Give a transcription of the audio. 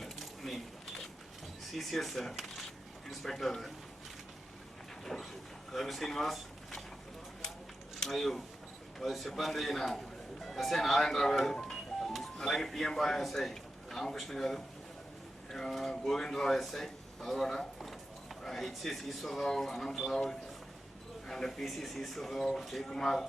CCS inspector Raghu Srinivas మరియు వారి సిబ్బంది అయిన ఎస్ఐ నారాయణరావు గారు, అలాగే పిఎం పాలెం ఎస్ఐ రామకృష్ణ గారు, Govindarao SI Paravada, HC Eswararao Anantharao and PC Eswararao Jayakumar.